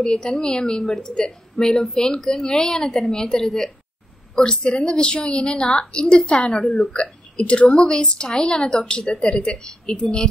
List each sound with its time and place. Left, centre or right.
0.0 s a woman's voice: centre
4.4 s a woman's voice: left